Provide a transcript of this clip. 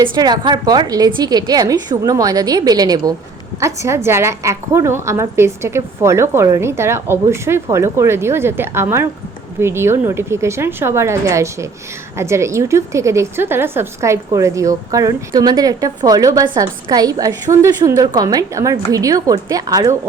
রেস্টে রাখার পর লেচি কেটে আমি শুকনো ময়দা দিয়ে বেলে নেব। আচ্ছা, যারা এখনও আমার পেজটাকে ফলো করোনি তারা অবশ্যই ফলো করে দিও, যাতে আমার ভিডিও নোটিফিকেশান সবার আগে আসে। আর যারা ইউটিউব থেকে দেখছো তারা সাবস্ক্রাইব করে দিও, কারণ তোমাদের একটা ফলো বা সাবস্ক্রাইব আর সুন্দর সুন্দর কমেন্ট আমার ভিডিও করতে আরও।